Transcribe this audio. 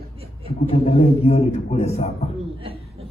Tukutembelee jioni tukule supper.